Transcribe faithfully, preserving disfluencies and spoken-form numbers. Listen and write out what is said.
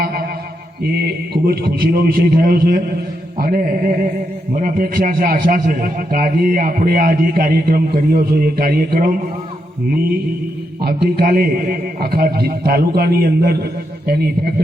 એ ખૂબ જ ખુશીનો વિષય થયો છે અને મને અપેક્ષા છે, આશા છે કે આજે આપણે આ જે કાર્યક્રમ કર્યો છે એ કાર્યક્રમની આવતીકાલે આખા જી- તાલુકાની અંદર એની ઇફેક્ટ.